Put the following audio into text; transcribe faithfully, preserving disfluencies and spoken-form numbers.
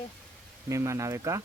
મહેમાન આવે કા?